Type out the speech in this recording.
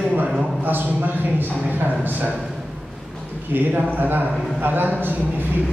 Humano a su imagen y semejanza, que era Adán. Adán significa